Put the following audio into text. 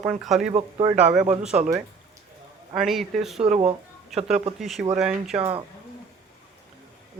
आपण खाली बघतोय, डाव्या बाजूस आलोय आणि इथे सर्व छत्रपती शिवरायांच्या.